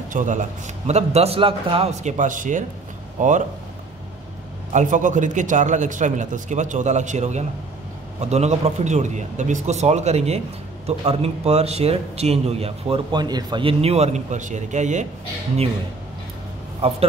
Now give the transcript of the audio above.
14 लाख, मतलब 10 लाख था उसके पास शेयर और अल्फा को खरीद के 4 लाख एक्स्ट्रा मिला, तो उसके बाद 14 लाख शेयर हो गया ना, और दोनों का प्रॉफिट जोड़ दिया। जब इसको सॉल्व करेंगे तो earning per share change हो गया 4.85। ये new earning per share है, क्या ये न्यू है। आफ्टर।